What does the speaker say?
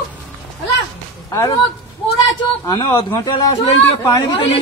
ହେଲା? ଆରେ ଚୁପ୍, ପୁରା ଚୁପ୍। ଆମେ ଅଧଘଣ୍ଟା ହେଲା ଆସିଲେଣି, ଟିକେ ପାଣି ବି ତ।